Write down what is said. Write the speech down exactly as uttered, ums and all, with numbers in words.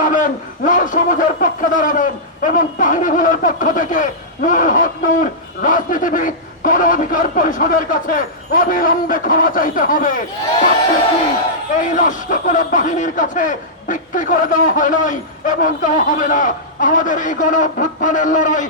দাঁড়াবেন, লাল সবুজের পক্ষে দাঁড়াবেন এবং বাহিনীগুলোর পক্ষ থেকে নুরুল হক নূর রাজনীতিবিদ গণ অধিকার পরিষদের কাছে অবিলম্বে ক্ষমা চাইতে হবে। এই রাষ্ট্র কোন বাহিনীর কাছে বিক্রি করে দেওয়া হয় নাই এবং দেওয়া হবে না। আমাদের এই গণ অভ্যুত্থানের লড়াই।